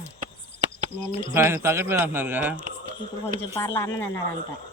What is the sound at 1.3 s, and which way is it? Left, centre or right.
A man's voice, centre.